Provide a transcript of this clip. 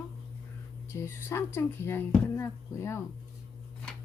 이제 수상증 개량이 끝났고요.